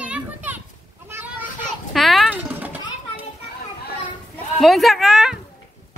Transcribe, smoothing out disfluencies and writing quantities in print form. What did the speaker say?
Ha? Munsa ka?